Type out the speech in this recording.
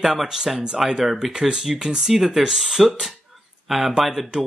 That much sense either, because you can see that there's soot by the door.